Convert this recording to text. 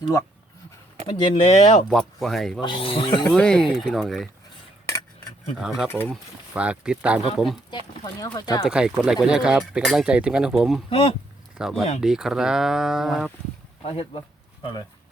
ลวก มันเย็นแล้ว วับก็ให้โอ้ยพี่น้องเอ้ยเอาครับผม ฝากติดตามครับผม แจ็คข้าวเหนียวเขาเจ้า ครับจะใครกดไลค์กดแชร์ครับ เป็นกำลังใจทีมงานครับผม สวัสดีครับ เอาเห็ดบ่ เอาเลย